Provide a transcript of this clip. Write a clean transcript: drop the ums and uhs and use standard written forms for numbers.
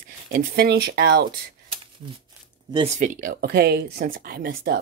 and finish out this video, okay? Since I messed up.